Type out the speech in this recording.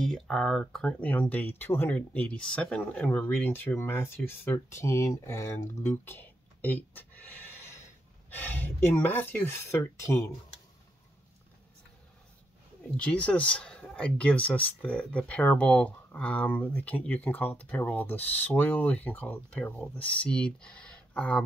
We are currently on day 287, and we're reading through Matthew 13 and Luke 8. In Matthew 13, Jesus gives us the parable. You can call it the parable of the soil. You can call it the parable of the seed.